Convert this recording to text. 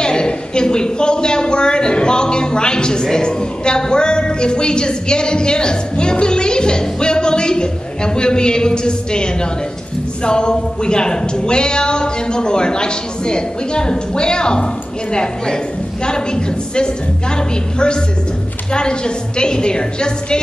It if we quote that word and walk in righteousness. That word, if we just get it in us, we'll believe it. We'll believe it. And we'll be able to stand on it. So we got to dwell in the Lord. Like she said, we got to dwell in that place. Got to be consistent. Got to be persistent. Got to just stay there. Just stay.